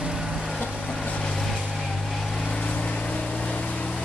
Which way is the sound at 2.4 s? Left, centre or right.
Left.